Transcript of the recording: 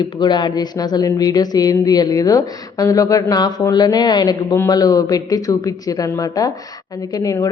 Clip కూడా add చేసిన. అసలు నేను వీడియోస్ ఏం తీయలేదు. అందులో ఒకటి నా ఫోన్లోనే ఆయనకి బొమ్మలు పెట్టి చూపించారు అనమాట. అందుకే నేను కూడా.